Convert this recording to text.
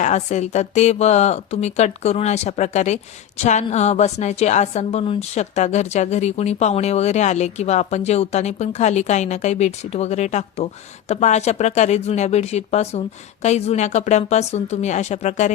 असेल तर ते तुम्ही कट करून अशा प्रकारे छान बसण्याचे आसन बनवू शकता. घरच्या घरी कुणी पाहुणे वगैरे आले किंवा आपण जेवताना पण खाली काही ना काही बेडशीट वगैरे टाकतो, तर अशा प्रकारे जुन्या बेडशीटपासून, काही जुन्या कपड्यांपासून तुम्ही अशा प्रकारे.